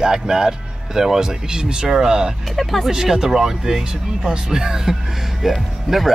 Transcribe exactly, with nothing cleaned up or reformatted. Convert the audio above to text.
Act mad, but then I was like, excuse me, sir, uh, Can I possibly? We just got the wrong thing. So can we possibly? Yeah, never.